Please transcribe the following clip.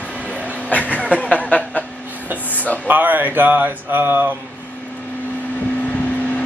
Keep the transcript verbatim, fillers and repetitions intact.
Yeah. So. All right, guys. Um.